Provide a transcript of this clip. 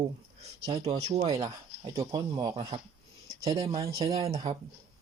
ใช้ตัวช่วยล่ะไอตัวพ่นหมอกนะครับ ใช้ได้ไหมใช้ได้นะครับ